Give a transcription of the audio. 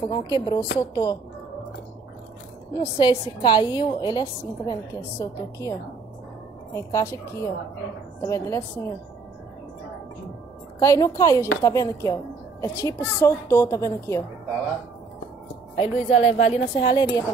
Fogão quebrou, soltou. Não sei se caiu. Ele é assim, tá vendo aqui? Soltou aqui, ó. Encaixa aqui, ó. Tá vendo? Ele é assim, ó. Caiu, não caiu, gente. Tá vendo aqui, ó? É tipo soltou, tá vendo aqui, ó. Aí Luiz vai levar ali na serralheria pra